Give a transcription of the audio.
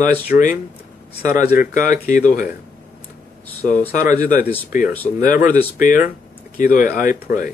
Nice dream. 사라질까 기도해. So 사라지다, disappear. So never despair. 기도해, I pray.